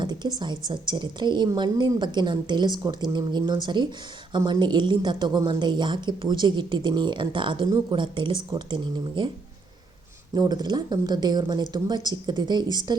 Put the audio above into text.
ಅದಕ್ಕೆ ಸಾಯಿ ಸಚ್ಚರಿತ್ರೆ. ಈ ಮಣ್ಣಿನ ಬಗ್ಗೆ ನಾನು ತಿಳಿಸ್ಕೊಡ್ತೀನಿ ನಿಮ್ಗೆ ಇನ್ನೊಂದು ಸರಿ. ಆ ಮಣ್ಣು ಎಲ್ಲಿಂದ ತೊಗೊಂಬಂದೆ, ಯಾಕೆ ಪೂಜೆಗಿಟ್ಟಿದ್ದೀನಿ ಅಂತ ಅದನ್ನು ಕೂಡ ತಿಳಿಸ್ಕೊಡ್ತೀನಿ ನಿಮಗೆ. ನೋಡಿದ್ರಲ್ಲ, ನಮ್ಮದು ದೇವ್ರ ಮನೆ ತುಂಬ ಚಿಕ್ಕದಿದೆ. ಇಷ್ಟಲ್ಲಿ.